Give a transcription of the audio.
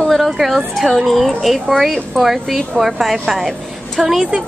Little Girls Tony, A4843455. Tony's a